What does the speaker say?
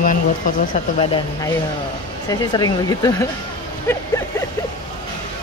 Cuman buat foto satu badan. Ayo, saya sih sering begitu.